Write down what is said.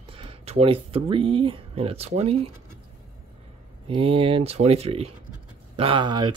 23 and a 20. And 23. Ah, it's